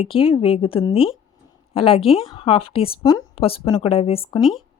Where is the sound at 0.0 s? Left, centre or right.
Left.